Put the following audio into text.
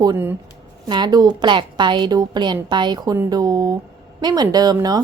คุณนะดูแปลกไปดูเปลี่ยนไปคุณดูไม่เหมือนเดิมเนาะ